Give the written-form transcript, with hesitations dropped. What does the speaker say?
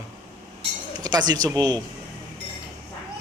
ตุ๊กตาสีชมพู